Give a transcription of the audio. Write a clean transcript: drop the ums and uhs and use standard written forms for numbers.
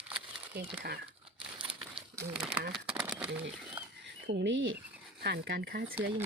โอเคค่ะ นี่นะคะนี่ ถุงนี้ผ่านการฆ่าเชื้ออย่าง